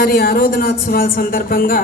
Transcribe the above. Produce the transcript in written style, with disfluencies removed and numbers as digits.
వారి ఆరాధనోత్సవాల సందర్భంగా.